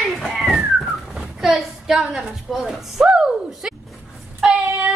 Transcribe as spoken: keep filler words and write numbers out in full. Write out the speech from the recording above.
Kind of bad. Because don't have that much bullets. Woo! And.